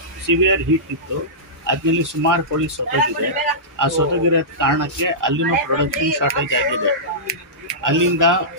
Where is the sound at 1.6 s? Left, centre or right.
Right.